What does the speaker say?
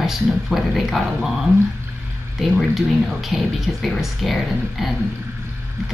Question of whether they got along. They were doing okay because they were scared and.